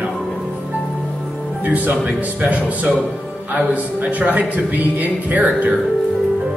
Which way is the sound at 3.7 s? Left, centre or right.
Right.